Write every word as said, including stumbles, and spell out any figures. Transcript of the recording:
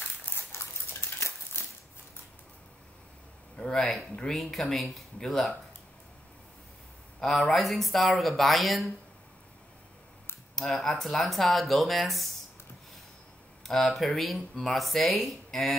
All right, green coming. Good luck. Uh, Rising Star, we got Bayern, uh, Atalanta, Gomez, uh, Perrin, Marseille, and